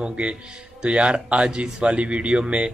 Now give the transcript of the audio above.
होंगे। तो यार आज इस वाली वीडियो में।